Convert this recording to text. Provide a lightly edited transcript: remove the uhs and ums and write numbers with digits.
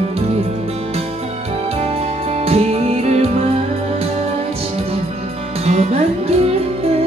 길 비를 맞으며 험한 길.